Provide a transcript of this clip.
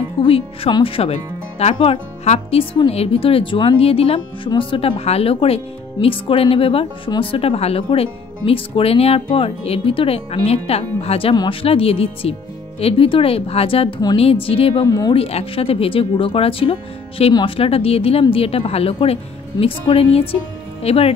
খুবই সমস্যা হবে। তারপর হাফ টিস্পুন এর ভিতরে জোয়ান দিয়ে দিলাম। সমস্তটা ভালো করে মিক্স করে নেবে। এবার সমস্তটা ভালো করে মিক্স করে নেওয়ার পর এর ভিতরে আমি একটা ভাজা মশলা দিয়ে দিচ্ছি। এর ভিতরে ভাজা ধনে, জিরে এবং মৌরি একসাথে ভেজে গুঁড়ো করা ছিল, সেই মশলাটা দিয়ে দিলাম। দিয়ে এটা ভালো করে মিক্স করে নিয়েছি। এবার।